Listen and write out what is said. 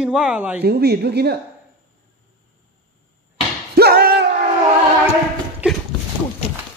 ยินว่าอะไร เสียงหวีดเมื่อกี้เนี่ย